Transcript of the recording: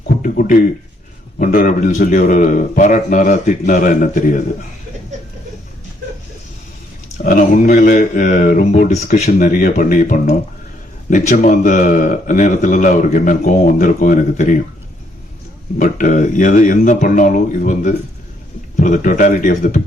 குட்டி குட்டி பண்றாரு அப்படின்னு சொல்லி அவர் பாராட்டினாரா திட்டினாரா என்ன தெரியாது. ஆனால் உண்மையில ரொம்ப டிஸ்கஷன் நிறைய பண்ணி பண்ணோம். நிச்சயமா அந்த நேரத்துலலாம் அவருக்கு என் மேல கோவம் வந்திருக்கும், எனக்கு தெரியும். பட் எது என்ன பண்ணாலும் இது வந்து for the totality of the picture.